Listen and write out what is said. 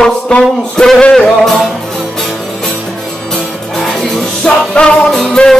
Stone Square. And he was shot down in